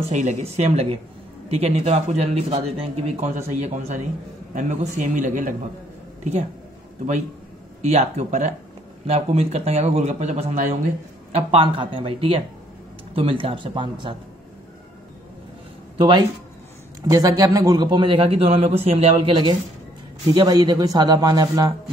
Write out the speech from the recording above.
सही लगे, सेम लगे, ठीक है। नहीं तो आपको जनरली बता देते हैं कि भाई कौन सा सही है कौन सा नहीं, मेरे को सेम ही लगे लगभग, ठीक है। तो भाई ये आपके ऊपर है। मैं आपको उम्मीद करता हूँ कि आपको गोलगप्पे तो पसंद आए होंगे। अब पान खाते हैं भाई, ठीक है। तो मिलते हैं आपसे पान के साथ। तो भाई जैसा कि आपने गोलगप्पों में देखा कि दोनों मेरे को सेम लेवल के लगे, ठीक है भाई। ये देखो ये सादा पान है अपना।